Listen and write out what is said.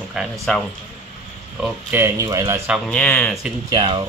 Một cái là xong. Ok, như vậy là xong nha. Xin chào.